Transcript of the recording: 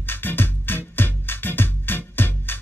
(no speech)